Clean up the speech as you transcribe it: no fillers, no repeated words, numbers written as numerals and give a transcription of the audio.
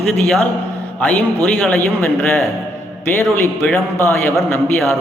மிகுதியால் ஐம்பொறிகளையும் வென்ற பேரொளி பிழம்பாயவர் நம்பியாரூரர்.